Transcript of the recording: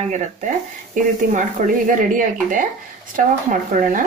ಆಗಿರುತ್ತೆ. ಈ ರೀತಿ ಮಾಡ್ಕೊಳ್ಳಿ. ಈಗ ರೆಡಿಯಾಗಿದೆ. ಸ್ಟವ್ ಆಫ್ ಮಾಡ್ಕೊಳ್ಳೋಣ.